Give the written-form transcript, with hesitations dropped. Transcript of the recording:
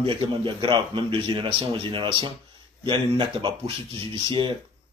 Ya ke mambu ya grave, même de génération en génération. Yandi nata ba poursuites judiciaires.